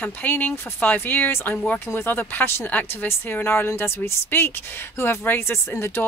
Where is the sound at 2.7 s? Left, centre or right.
Left.